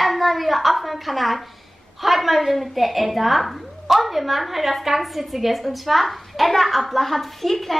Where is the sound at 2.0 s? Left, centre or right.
Centre.